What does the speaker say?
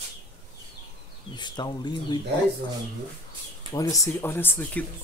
Está um lindo e 10 anos, né? Olha esse daqui.